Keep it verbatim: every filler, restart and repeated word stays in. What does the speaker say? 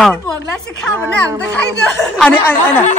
भोक लाग्छ खा भने हामी त खाइदियो। अनि अनि।